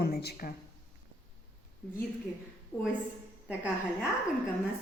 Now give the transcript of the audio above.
Сонечка. Дітки, ось така галявинка в нас.